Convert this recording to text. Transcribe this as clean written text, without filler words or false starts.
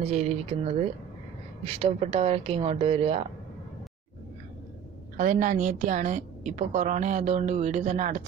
ചെയ്തിരിക്കുന്നത്. ഇഷ്ടപ്പെട്ടവരൊക്കെ ഇങ്ങോട്ട് വരിക. അതെന്റെ അനിയത്തിയാണ്. ഇപ്പോൾ കൊറോണ ആയതുകൊണ്ട് വീട് തന്നെ അടച്ച്.